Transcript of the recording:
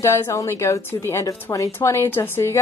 Does only go to the end of 2020, just so you